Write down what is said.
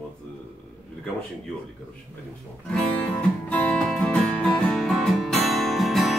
Вот, великомученик Георгий, короче, одним словом.